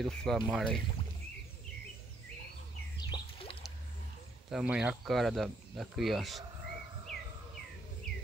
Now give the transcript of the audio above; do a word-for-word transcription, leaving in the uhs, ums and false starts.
Do Flamar aí. Tamanho a cara da, da criança.